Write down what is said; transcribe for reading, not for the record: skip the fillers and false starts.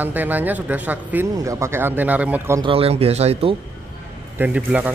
Antenanya sudah shark fin, nggak pakai antena remote control yang biasa itu. Dan di belakang.